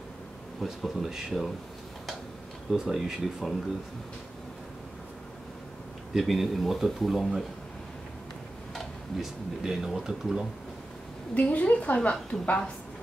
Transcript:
White spots on the shell. Those are usually fungus. They've been in water too long, right? They're in the water too long. They usually climb up to bath.